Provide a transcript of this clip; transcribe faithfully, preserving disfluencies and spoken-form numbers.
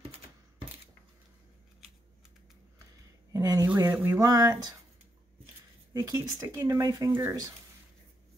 In any way that we want. They keep sticking to my fingers.